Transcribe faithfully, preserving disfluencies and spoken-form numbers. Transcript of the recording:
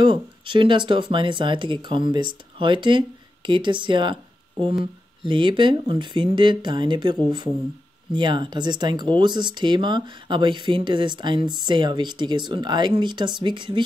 Hallo, schön, dass du auf meine Seite gekommen bist. Heute geht es ja um Lebe und finde deine Berufung. Ja, das ist ein großes Thema, aber ich finde, es ist ein sehr wichtiges und eigentlich das